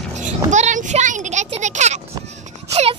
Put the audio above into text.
But I'm trying to get to the cat. Hello.